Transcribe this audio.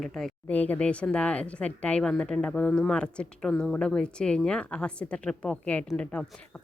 കേട്ടോ. ഇത് ഏകദേശം എന്താ സെറ്റായി വന്നിട്ടുണ്ട്. അപ്പോൾ അതൊന്ന് മറിച്ചിട്ടിട്ട് ഒന്നും കൂടെ മുരിച്ച് കഴിഞ്ഞാൽ ഫസ്റ്റത്തെ ട്രിപ്പ് ഓക്കെ ആയിട്ടുണ്ട് കേട്ടോ.